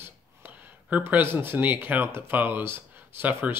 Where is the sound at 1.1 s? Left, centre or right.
Right.